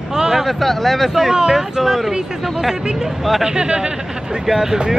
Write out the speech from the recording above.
Ó, leva esse sou uma ótima tesouro. Atriz, vocês não vão se arrepender. Maravilhoso. Obrigado, viu?